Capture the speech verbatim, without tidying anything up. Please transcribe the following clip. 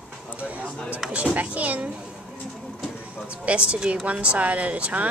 To push it back in, it's best to do one side at a time.